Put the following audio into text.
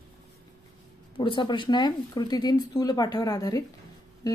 पुढचा प्रश्न आहे कृती 3, स्थूल पाठावर आधारित.